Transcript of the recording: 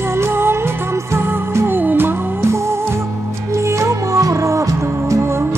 อย่าหลงทำเศร้าเมามัวเลี้ยวมองรอบตัว